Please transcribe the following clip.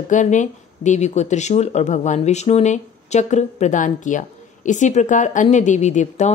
ने देवी को त्रिशूल और भगवान विष्णु ने चक्र प्रदान किया। इसी प्रकार अन्य देवी देवताओं।